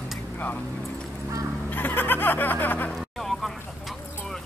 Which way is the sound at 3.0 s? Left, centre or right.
Centre.